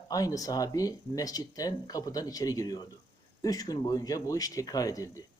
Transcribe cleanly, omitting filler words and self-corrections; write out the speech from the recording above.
Aynı sahabi mescitten kapıdan içeri giriyordu. 3 gün boyunca bu iş tekrar edildi.